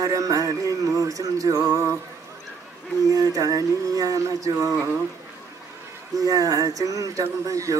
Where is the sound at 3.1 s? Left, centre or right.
Right.